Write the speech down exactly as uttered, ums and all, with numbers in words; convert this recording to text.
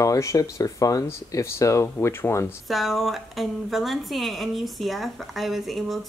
Scholarships or funds? If so, which ones? So in Valencia and U C F, I was able